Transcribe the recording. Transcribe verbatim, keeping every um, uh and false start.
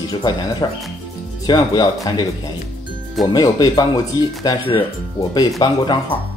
几十块钱的事儿，千万不要贪这个便宜。我没有被搬过机，但是我被搬过账号。